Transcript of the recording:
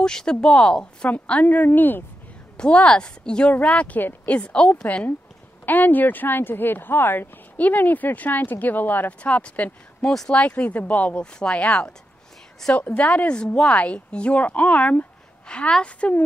The ball from underneath, plus your racket is open and you're trying to hit hard, even if you're trying to give a lot of topspin, most likely the ball will fly out. So that is why your arm has to